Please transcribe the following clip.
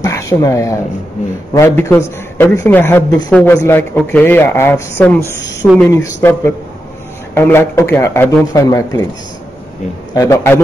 Passion I have, right? Because everything I had before was like, okay, I have so many stuff, but I'm like, okay, I don't find my place. I don't.